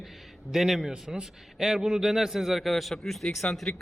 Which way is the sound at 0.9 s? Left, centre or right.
Centre.